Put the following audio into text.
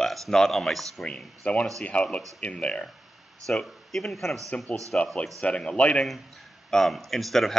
Not on my screen, because I want to see how it looks in there. So even kind of simple stuff like setting a lighting, instead of